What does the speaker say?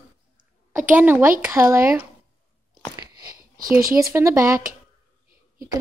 Again, a white color. Here she is from the back. You can